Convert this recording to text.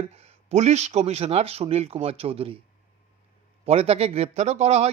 Police commissioner Sunil Kumar Chowdhury. পরে তাকে গ্রেপ্তারও করা হয়।